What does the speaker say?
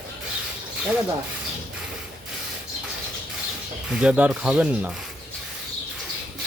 Gather খাবেন না।